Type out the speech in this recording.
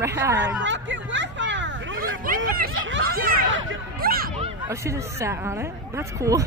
Rag. Oh, she just sat on it. That's cool.